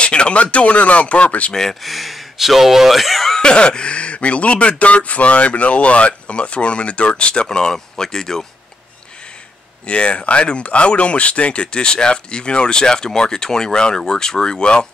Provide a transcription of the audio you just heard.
You know, I'm not doing it on purpose, man. So, I mean, a little bit of dirt, fine, but not a lot. I'm not throwing them in the dirt and stepping on them like they do. Yeah, I would almost think that this, even though this aftermarket 20 rounder works very well,